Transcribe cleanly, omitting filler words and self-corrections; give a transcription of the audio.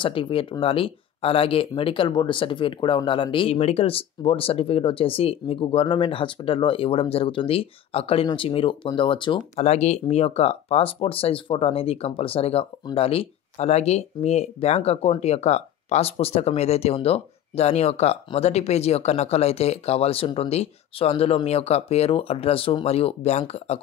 Certificate ఉండాలి. అలాగే medical board certificate కూడా ఉండాలండి. ఈ medical board certificate వచ్చేసి మీకు గవర్నమెంట్ హాస్పిటల్లో ఇవ్వడం జరుగుతుంది. అక్కడి నుంచి మీరు పొందవచ్చు. అలాగే మీ యొక్క passport size photo అనేది కంపల్సరీగా ఉండాలి. అలాగే మీ బ్యాంక్ అకౌంట్ యొక్క పాస్ పుస్తకం ఏదైతే ఉందో దాని యొక్క మొదటి పేజీ యొక్క నకలు అయితే కావాల్సి ఉంటుంది. సో అందులో మీ యొక్క పేరు, అడ్రస్సు మరియు బ్యాంక్